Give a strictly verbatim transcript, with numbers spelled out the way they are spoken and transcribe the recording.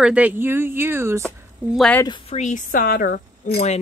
That you use lead-free solder on.